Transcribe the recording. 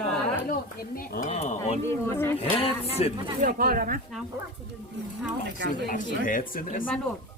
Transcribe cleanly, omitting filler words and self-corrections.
ลูกเห็นไหม Ah, und Herzen. เชื่อพ่อแล้วไหม Magst du Herzen essen? มาลูก